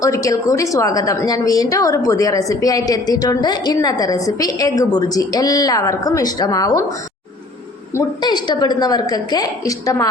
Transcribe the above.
ഒരിക്കൽ കൂടി സ്വാഗതം. ഞാൻ വീണ്ടും ഒരു പുതിയ റെസിപ്പി ആയിട്ട് എത്തിയിട്ടുണ്ട്. ഇന്നത്തെ റെസിപ്പി എഗ്ഗ് ബുർജി. എല്ലാവർക്കും ഇഷ്ടമാവും. മുട്ട ഇഷ്ടപ്പെടുന്നവർക്കൊക്കെ.